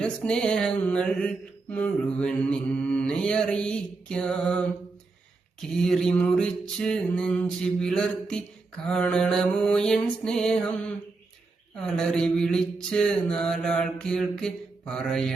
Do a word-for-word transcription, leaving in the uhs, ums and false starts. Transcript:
സ്നേഹങ്ങൾ മുഴുവൻ നിന്നെ അറിയിക്കാം. കീറി മുറിച്ച് നെഞ്ച് പിളർത്തി കാണണമോ എൻ സ്നേഹം? അലറി വിളിച്ച് നാലാൾ കേൾക്കെ പറയ.